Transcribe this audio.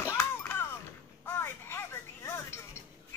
Ho ho! I'm heavily loaded.